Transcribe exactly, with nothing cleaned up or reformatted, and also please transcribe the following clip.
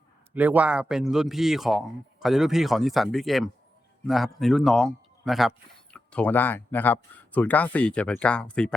เรียกว่าเป็นรุ่นพี่ของเขาเรียกรุ่นพี่ของนิสสันบิ๊กเอ็ม นะครับในรุ่นน้องนะครับ โทรมาได้นะครับ ศูนย์ เก้า สี่ เจ็ด แปด เก้า สี่